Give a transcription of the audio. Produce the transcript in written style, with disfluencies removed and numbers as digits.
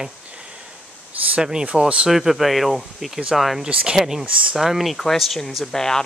74 Superbeetle, because I'm just getting so many questions about